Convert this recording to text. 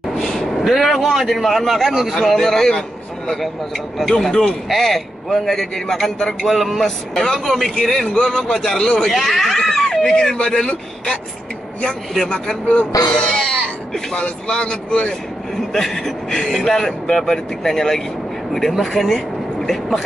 Udah, gue nggak jadi makan-makan nih, bismillahirrahmanirrahim. Dung dung. Gue nggak jadi makan, ntar gue lemes. Emang gue mikirin, gue emang pacar lu, mikirin badan lu. Kak, yang udah makan belum? Males banget gue. Ntar berapa detik nanya lagi. Udah makan ya? Udah makan.